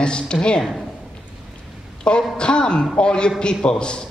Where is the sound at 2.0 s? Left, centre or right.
Left.